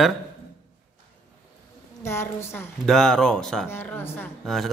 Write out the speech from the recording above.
Darusa. Darosa. Darosa. Nah,